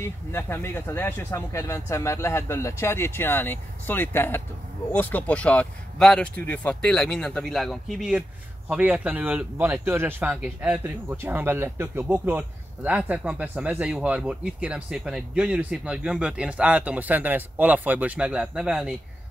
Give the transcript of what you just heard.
Nekem még ez az első számú kedvencem, mert lehet belőle cserjét csinálni, szolitert, oszloposat, várostűrőfat, tényleg mindent a világon kibír. Ha véletlenül van egy törzses fánk és eltörik, akkor csinálunk belőle egy tök jó bokrot. Az Acer campestre a mezei juharból, itt kérem szépen egy gyönyörű szép nagy gömböt, én ezt álltam, hogy szerintem ezt alapfajból is meg lehet nevelni.